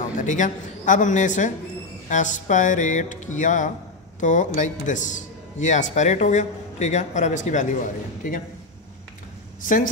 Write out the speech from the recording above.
होता है, ठीक है। अब हमने इसे एस्पायरेट किया तो लाइक this, ये एस्पायरेट हो गया, ठीक है, और अब इसकी वैल्यू आ रही है, ठीक है। सिंस।